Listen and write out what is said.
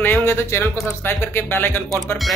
नए होंगे तो चैनल को सब्सक्राइब करके bell icon call पर प्रेस।